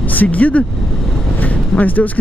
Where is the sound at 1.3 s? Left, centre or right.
Left.